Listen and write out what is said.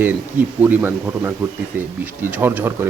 কি পরিমাণ ঘটনা ঘটতেছে, বৃষ্টি ঝরঝর করে।